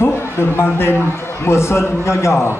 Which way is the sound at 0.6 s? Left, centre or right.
Left.